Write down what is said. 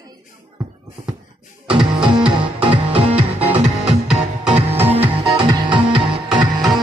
(no speech)